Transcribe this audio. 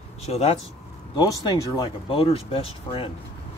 So those things are like a boater's best friend.